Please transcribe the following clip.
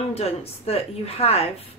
Abundance that you have.